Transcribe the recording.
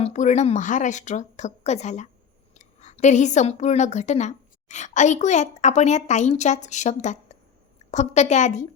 संपूर्ण महाराष्ट्र थक्क झाला. तर ही संपूर्ण घटना ऐकूयात आपण या ताईंच्याच शब्दात. फक्त त्याआधी.